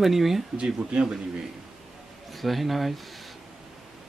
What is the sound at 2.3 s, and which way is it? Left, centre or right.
Speech, centre.